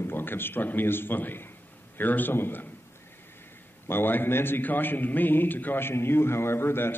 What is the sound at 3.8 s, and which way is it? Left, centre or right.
A man's voice, left.